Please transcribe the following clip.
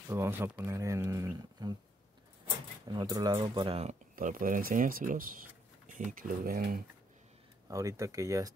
Los vamos a poner en otro lado para poder enseñárselos y que los vean ahorita que ya.